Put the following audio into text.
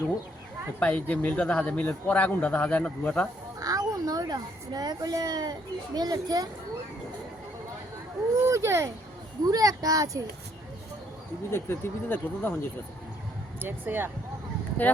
পাই যে মিলটা দেখা যায়, মিলের পরে আগুনটা দেখা যায় না, ধোঁয়াটা। আগুন না, ওইটা এটা কইলে মেলেছে। যে দূরে একটা আছে। টিভি দেখতে, টিভিতে দেখলো তো তখন যেতেছে। দেখছে।